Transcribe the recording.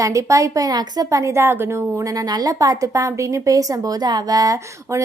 கண்டிப்பா இப்போ என்னை அக்செப்ட் பண்ணி தான் ஆகணும், உன்னை நான் நல்லா பார்த்துப்பேன் அப்படின்னு பேசும்போது அவ உன்னை